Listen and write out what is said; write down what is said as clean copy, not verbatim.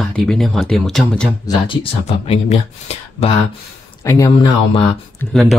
Thì bên em hoàn tiền 100% giá trị sản phẩm anh em nhé. Và anh em nào mà lần đầu.